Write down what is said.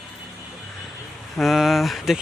দেখি।